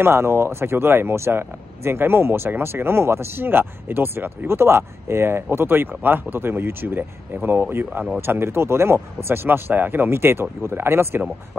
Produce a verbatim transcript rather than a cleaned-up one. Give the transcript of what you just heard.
まあ、あの、先ほど来申し上げ、前回も申し上げましたけども、私自身がどうするかということは、えー、一昨日かな、一昨日も YouTube で、この、あの、チャンネル等々でもお伝えしましたけど、未定ということでありますけども、